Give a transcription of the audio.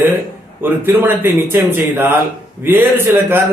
ஒரு திருமணத்தை நிச்சயம் செய்தால் வேறு சில காரண.